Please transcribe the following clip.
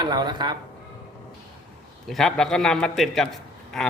เรานะครับ นี่ครับเราก็นำมาติดกับ